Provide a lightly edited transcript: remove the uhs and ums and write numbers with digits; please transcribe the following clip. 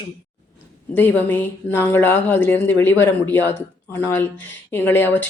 தெய்வமே, நாங்களாக அதிலிருந்து வெளிவர முடியாது. ஆனால் எங்களை அவற்றில்.